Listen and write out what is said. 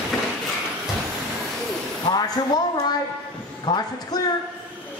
Caution wall ride. Caution's clear.